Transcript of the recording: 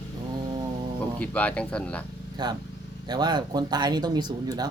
โอ้ ผมคิดว่าจังซั่นล่ะ ครับ แต่ว่าคนตายนี่ต้องมีศูนย์อยู่แล้ว